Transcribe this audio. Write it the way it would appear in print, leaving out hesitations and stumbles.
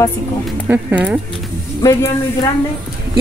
Básico. Mediano y grande.